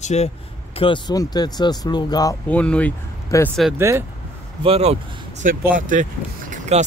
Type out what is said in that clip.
Că sunteți sluga unui PSD? Vă rog, se poate ca.